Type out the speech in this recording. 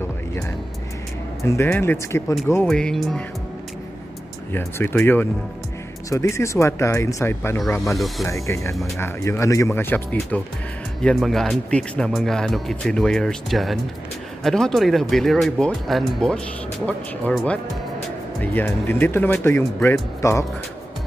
Ayan. And then, let's keep on going. Ayan. So, ito yon. So, this is what inside Panorama look like. Ayan, mga, yung ano yung mga shops dito. Yan, mga antiques na mga ano, kitchenwares dyan. I don't know how to read the Villeroy Boch and Bosch or what. Ayan. Din dito naman ito yung Bread Talk.